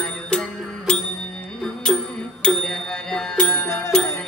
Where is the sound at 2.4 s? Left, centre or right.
Centre.